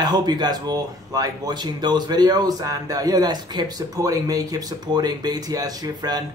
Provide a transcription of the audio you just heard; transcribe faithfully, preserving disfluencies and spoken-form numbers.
I hope you guys will like watching those videos, and uh, yeah guys, keep supporting me, keep supporting B T S GFriend.